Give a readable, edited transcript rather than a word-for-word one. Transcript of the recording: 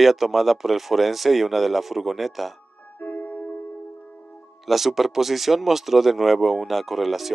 Tomada por el forense y una de la furgoneta. La superposición mostró de nuevo una correlación.